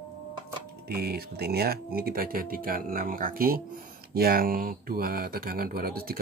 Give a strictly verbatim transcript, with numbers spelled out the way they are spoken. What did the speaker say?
Jadi seperti ini ya. Ini kita jadikan enam kaki, yang dua tegangan dua ratus tiga.